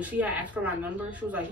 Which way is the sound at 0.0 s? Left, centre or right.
Centre.